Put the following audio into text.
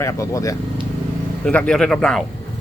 ครับ ตัวเดียว ถึงสักเดียวเสร็จรับดาว